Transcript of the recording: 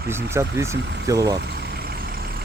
88 кВт.